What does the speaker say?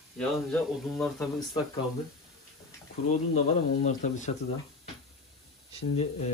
Yağınca odunlar tabi ıslak kaldı. Kuru odun da var ama onlar tabi çatıda. Şimdi.